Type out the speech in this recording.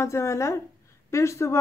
Malzemeler: 1 su.